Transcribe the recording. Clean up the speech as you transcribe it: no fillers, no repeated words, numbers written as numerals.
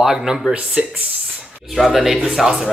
Vlog number 6. Just arrived at Nathan's house and